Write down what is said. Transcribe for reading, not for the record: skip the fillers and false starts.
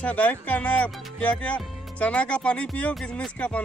अच्छा डाइट करना है, क्या क्या? चना का पानी पियो, किशमिश का पानी।